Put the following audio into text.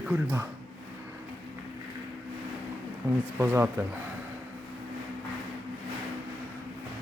Kurwa. Nic poza tym.